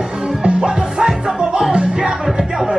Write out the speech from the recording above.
Where the saints of the Lord is gathered together.